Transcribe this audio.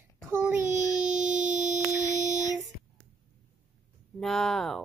Please. No.